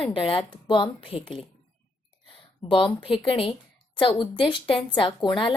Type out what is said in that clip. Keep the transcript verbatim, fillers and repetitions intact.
मंडळात बॉम्ब फेकले. बॉम्ब फेकणेचा उद्देश त्यांचा कोणाला?